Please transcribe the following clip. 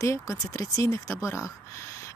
Концентраційних таборах.